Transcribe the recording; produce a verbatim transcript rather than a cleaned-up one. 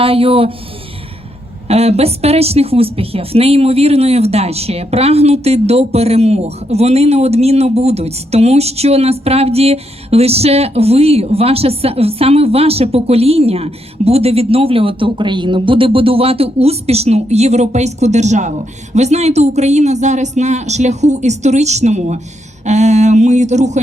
Е, Безперечних успіхів, неймовірної вдачі, прагнути до перемог. Вони неодмінно будуть, тому що насправді лише ви, ваше, саме ваше покоління буде відновлювати Україну, буде будувати успішну європейську державу. Ви знаєте, Україна зараз на шляху історичному. Е, Ми рухаємося.